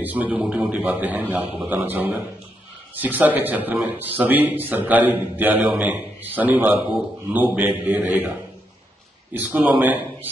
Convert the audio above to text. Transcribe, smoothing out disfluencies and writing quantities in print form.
इसमें जो मोटी मोटी बातें हैं मैं आपको बताना चाहूंगा। शिक्षा के क्षेत्र में सभी सरकारी विद्यालयों में शनिवार को no bag day रहेगा। स्कूलों में।